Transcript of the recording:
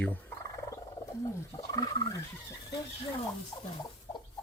Мучечка, Мучечка, пожалуйста.